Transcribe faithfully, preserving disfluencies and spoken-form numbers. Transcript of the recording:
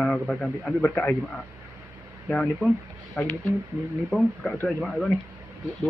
Orang panggil ambil, ambil berkat hari Jumaat. Dan ni pun hari ni pun ni, ni pun berkat untuk hari Jumaat juga ni. Dua,